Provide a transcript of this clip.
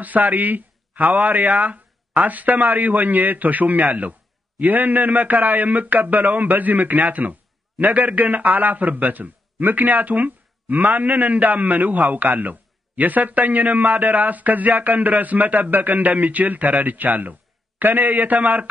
አብሳሪ፣ ሐዋርያ፣ አስተማሪ ሆኜ ተሹሜአለሁ። ይህንን መከራ የምቀበለውም በዚህ ምክንያት ነው። ነገር ግን አላፍርበትም፣ ምክንያቱም ማንን እንዳመንሁ አውቃለሁ። የሰጠኝንም አደራ እስከዚያ ቀን ድረስ መጠበቅ እንደሚችል ተረድቻለሁ። ከእኔ የተማርከው።